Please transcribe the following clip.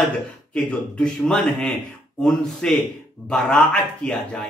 के जो दुश्मन हैं उनसे बराअत किया जाए।